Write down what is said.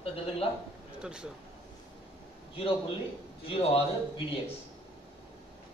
தெரியுதுங்களா? Sir. 0.06 PDX.